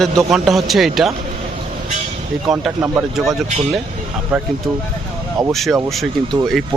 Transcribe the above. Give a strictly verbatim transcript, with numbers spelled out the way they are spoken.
দোকানটা হচ্ছে এটা। এই কন্ট্যাক্ট নাম্বারে যোগাযোগ করলে আপনারা কিন্তু অবশ্যই অবশ্যই কিন্তু এই।